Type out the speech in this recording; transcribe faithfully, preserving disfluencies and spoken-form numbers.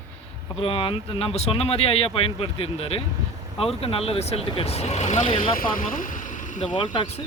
அப்புறம் அந்த நம்ம சொன்ன மாதிரியே ஐயா பயன்படுத்தியிருந்தார். அவருக்கு நல்ல ரிசல்ட் கிடச்சி. அதனால் எல்லா ஃபார்மரும் இந்த வால்டாக்ஸு.